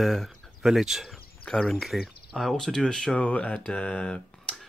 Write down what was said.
Village currently. I also do a show at